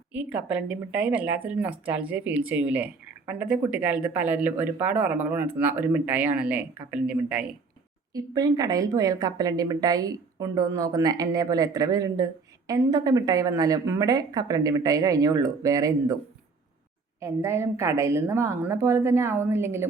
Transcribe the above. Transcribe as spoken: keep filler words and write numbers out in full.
ഈ കപ്പലണ്ടി മിഠായി വല്ലാത്തൊരു നൊസ്റ്റാൾജിയ ഫീൽ ചെയ്യൂലേ? പണ്ടത്തെ കുട്ടിക്കാലത്ത് പലരിലും ഒരുപാട് ഓർമ്മകൾ ഉണർത്തുന്ന ഒരു മിഠായിയാണല്ലേ കപ്പലണ്ടി മിഠായി. ഇപ്പോഴും കടയിൽ പോയാൽ കപ്പലണ്ടി മിഠായി ഉണ്ടോ എന്ന് നോക്കുന്ന എന്നെ പോലെ എത്ര പേരുണ്ട്? എന്തൊക്കെ മിഠായി വന്നാലും നമ്മുടെ കപ്പലണ്ടി മിഠായി കഴിഞ്ഞേ ഉള്ളൂ, വേറെ എന്തും. എന്തായാലും കടയിൽ നിന്ന് വാങ്ങുന്ന പോലെ തന്നെ ആവുന്നില്ലെങ്കിലും.